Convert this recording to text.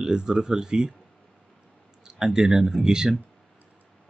الظريفة اللي فيه، عندي هنا navigation،